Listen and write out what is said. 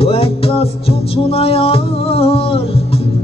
এক গ্লাস জোছনায় আর।